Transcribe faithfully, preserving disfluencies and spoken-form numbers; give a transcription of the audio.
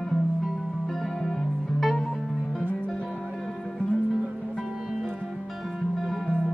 (no speech)